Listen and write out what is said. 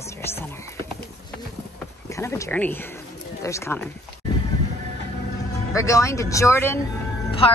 Visitor Center. Kind of a journey. There's Connor. We're going to Jordan Park.